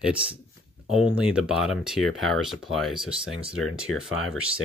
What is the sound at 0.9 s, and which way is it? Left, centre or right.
Speech, centre.